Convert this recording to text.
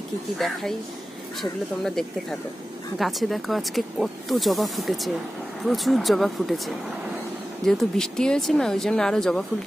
কি কি দেখাই সেগুলো তোমরা দেখতে থাকো। গাছে দেখো আজকে কত জবা ফুটেছে, প্রচুর জবা ফুটেছে। যেহেতু বৃষ্টি হয়েছে না, ওই জন্য আরো জবা ফুল।